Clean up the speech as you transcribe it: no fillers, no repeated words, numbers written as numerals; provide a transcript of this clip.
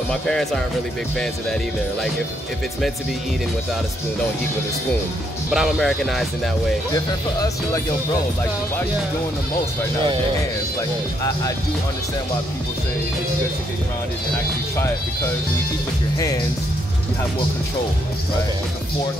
My parents aren't really big fans of that either. Like if it's meant to be eaten without a spoon, don't eat with a spoon. But I'm Americanized in that way. Different for us, you're like, yo, bro, like, why are you doing the most right now with your hands? Like, I do understand why people say it's good to get grounded and actually try it, because when you eat with your hands, you have more control, right? With a fork,